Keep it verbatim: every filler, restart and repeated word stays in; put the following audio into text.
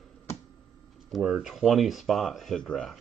We're twenty spot hit draft.